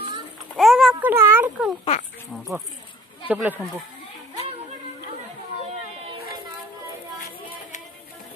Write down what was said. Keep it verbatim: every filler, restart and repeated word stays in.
నేను అక్కడ ఆడుకుంటా. పో, చెప్పులు వేసుకుని పో.